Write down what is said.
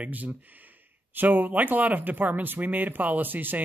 And so, like a lot of departments, we made a policy saying